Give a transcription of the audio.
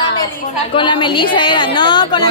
Con la Melissa era, no, con la